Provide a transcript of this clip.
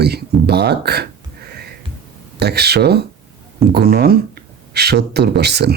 বাঘ 100 গুণন 70%।